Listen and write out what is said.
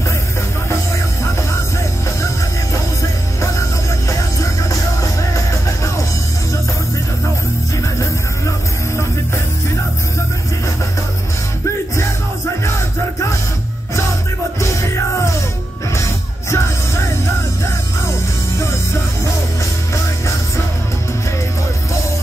Dans le royaume pas passé, le premier posé, voilà donc la créature que Dieu a fait. Mais non, je suis de ton, j'imagine la clope, dans tes petites culottes, je me tire ma cote. Pitié, mon Seigneur Turcotte, sortez votre tourbillon. Chassez le démon de ce pauvre garçon qui veut.